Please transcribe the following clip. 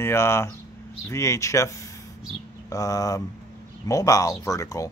The VHF mobile vertical.